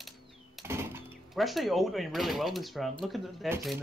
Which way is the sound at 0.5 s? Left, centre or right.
Centre.